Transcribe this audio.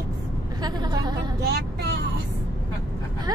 Kerjanya getes.